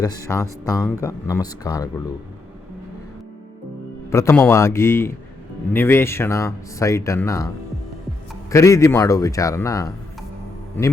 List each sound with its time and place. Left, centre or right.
0.0 s speech: centre
4.1 s speech: centre